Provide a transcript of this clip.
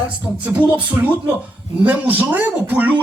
Це було абсолютно неможливо по-людськи.